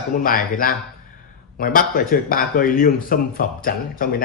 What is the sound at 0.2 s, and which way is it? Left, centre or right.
Speech, left.